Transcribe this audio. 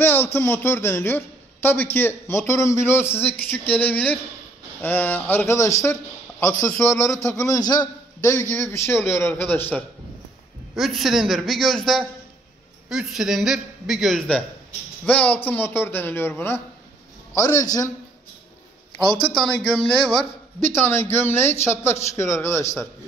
V6 motor deniliyor. Tabii ki motorun bloğu size küçük gelebilir. Arkadaşlar aksesuarları takılınca dev gibi bir şey oluyor arkadaşlar. 3 silindir bir gözde, 3 silindir bir gözde. V6 motor deniliyor buna. Aracın 6 tane gömleği var. Bir tane gömleği çatlak çıkıyor arkadaşlar.